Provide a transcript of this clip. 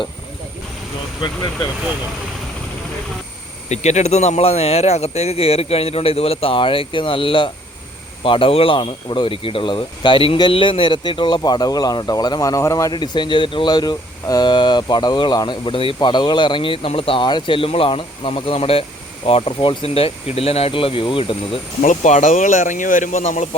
Ticket എടുത്ത് നമ്മൾ നേരെ അകത്തേക്ക് കയറി കഴിഞ്ഞിട്ടുണ്ട്. ഇതുപോലെ താഴേക്ക് നല്ല പടവുകളാണ് ഇവിടെ ഒരുക്കിയിട്ടുള്ളത്. കരിങ്കല്ല് നിരത്തിയിട്ടുള്ള പടവുകളാണ് കേട്ടോ. വളരെ മനോഹരമായിട്ട് ഡിസൈൻ ചെയ്തിട്ടുള്ള ഒരു പടവുകളാണ് ഇവിടെ. ഈ പടവുകൾ ഇറങ്ങി നമ്മൾ താഴെ ചെല്ലുമ്പോഴാണ് നമുക്ക് നമ്മുടെ വാട്ടർഫോൾസിന്റെ കിടിലനായിട്ടുള്ള വ്യൂ കിട്ടുന്നത്. നമ്മൾ പടവുകൾ ഇറങ്ങി വരുമ്പോൾ നമ്മൾ